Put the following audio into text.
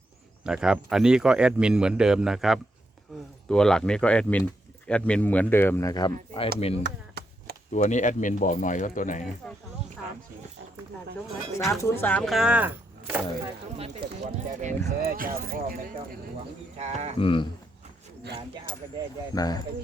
นะครับ อันนี้ก็แอดมินเหมือนเดิมนะครับ ตัวหลักนี้ก็แอดมินแอดมินเหมือนเดิมนะครับแอดมิน ตัวนี้แอดมินบอกหน่อยว่าตัวไหน 303ค่ะ เออ ความเจริญเด้อเจ้าพ่อไม่ต้องหวงวิชา อืม หลานจะเอาไปได้ นะ